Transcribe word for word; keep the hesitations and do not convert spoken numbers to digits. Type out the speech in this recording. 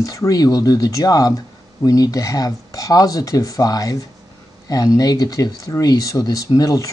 three will do the job. We need to have positive five and negative three, so this middle